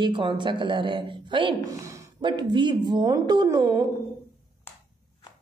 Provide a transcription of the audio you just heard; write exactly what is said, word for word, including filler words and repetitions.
ये कौन सा कलर है। Fine, but we want to know.